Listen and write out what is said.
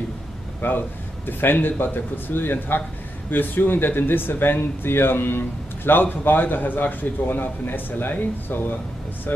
well defended, but there could still be an attack. We're assuming that in this event, the cloud provider has actually drawn up an SLA, so a